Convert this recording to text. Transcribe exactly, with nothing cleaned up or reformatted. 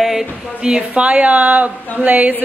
Die Fireplaces.